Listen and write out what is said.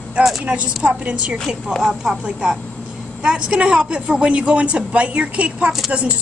You know, just pop it into your cake pop like that. That's going to help it for when you go in to bite your cake pop, it doesn't just